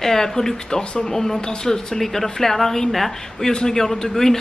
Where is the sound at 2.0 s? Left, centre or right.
Centre.